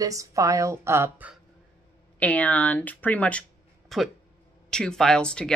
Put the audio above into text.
This file up and pretty much put two files together.